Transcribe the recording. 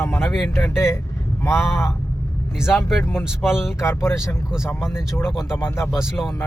మనవి ఏంటంటే, మా నిజాంపేట్ మున్సిపల్ కార్పొరేషన్కు సంబంధించి కూడా కొంతమంది ఆ బస్సులో ఉన్న.